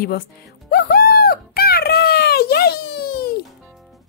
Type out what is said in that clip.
¡Woohoo! ¡Corre! ¡Yay!